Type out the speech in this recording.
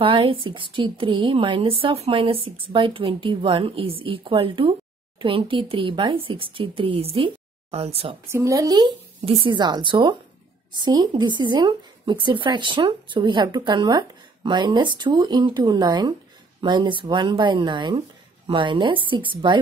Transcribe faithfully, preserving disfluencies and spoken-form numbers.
By sixty-three minus of minus six by twenty-one is equal to twenty-three by sixty-three is the answer. Similarly, this is also, see, this is in mixed fraction. So we have to convert minus two into nine minus one by nine minus six by